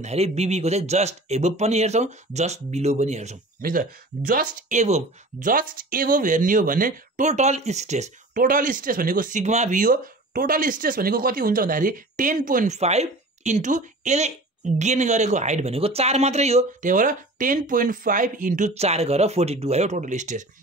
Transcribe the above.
भन्दाखेरि बिबीको चाहिँ just above पनि हेर्छौँ, जस्ट बिलो पनि हेर्छौँ है त। जस्ट एबोभ हेर्ने हो भने टोटल स्ट्रेस भनेको सिग्मा भी हो। टोटल स्ट्रेस भनेको कति हुन्छ भन्दाखेरि 10.5 इन्टु यसले गेन गरेको हाइट भनेको 4 मात्रै हो, त्यही भएर 10.5 इन्टु 4 गरेर 42 आयो टोटल स्ट्रेस।